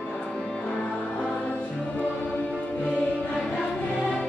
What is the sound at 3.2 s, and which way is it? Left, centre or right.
Music, centre.